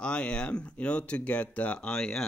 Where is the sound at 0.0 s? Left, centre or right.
Centre.